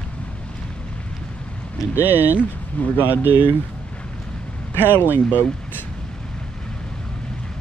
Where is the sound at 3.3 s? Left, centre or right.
Right.